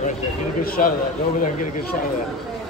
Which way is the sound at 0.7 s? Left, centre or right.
Left.